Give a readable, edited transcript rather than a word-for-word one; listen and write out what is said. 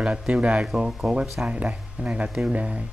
Là tiêu đề của website đây, cái này là tiêu đề.